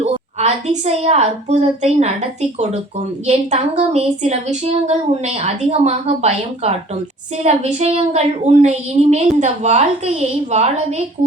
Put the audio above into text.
அதிசய அற்புதத்தை நடத்தி கொடுக்கும். என் தங்கமே, சில விஷயங்கள் உன்னை அதிகமாக பயம் காட்டும். சில விஷயங்கள் உன்னை இனிமேல் இந்த வாழ்க்கையை வாழவே.